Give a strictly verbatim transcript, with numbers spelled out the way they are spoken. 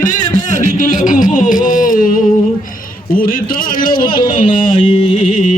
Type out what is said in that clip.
బాధితులకు ఉరితాళ్ళవుతున్నాయి.